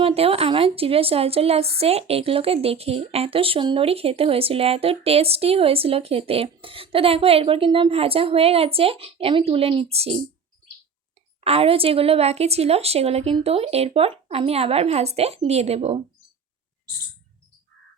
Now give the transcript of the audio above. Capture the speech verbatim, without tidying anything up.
মতেও আমার জিভে জল চলে আসছে এগুলোকে দেখে, এত সুন্দরই খেতে হয়েছিল, এত টেস্টি হয়েছিল খেতে। তো দেখো এরপর কিন্তু আমার ভাজা হয়ে গেছে, আমি তুলে নিচ্ছি। আরও যেগুলো বাকি ছিল সেগুলো কিন্তু এরপর আমি আবার ভাজতে দিয়ে দেব।